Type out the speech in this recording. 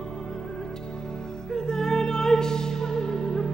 Then I shall.